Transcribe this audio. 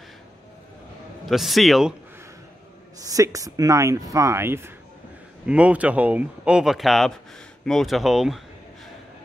The Seal 695 motorhome, overcab motorhome.